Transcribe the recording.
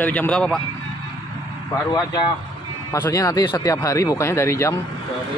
Dari jam berapa, Pak? Baru aja. Maksudnya nanti setiap hari bukanya dari jam? Dari